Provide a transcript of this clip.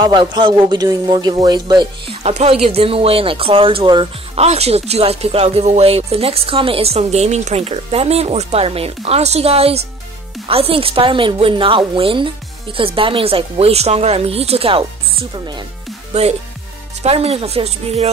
I probably will be doing more giveaways, but I'll probably give them away in like cards, or I'll actually let you guys pick what I'll give away. The next comment is from Gaming Pranker. Batman or Spider-Man? Honestly, guys, I think Spider-Man would not win because Batman is like way stronger. I mean, he took out Superman, but Spider-Man is my favorite superhero.